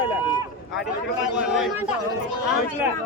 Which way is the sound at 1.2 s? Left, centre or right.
Centre.